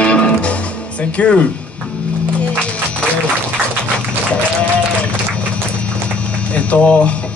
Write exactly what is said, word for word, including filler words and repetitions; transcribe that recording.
Thank you. えっと。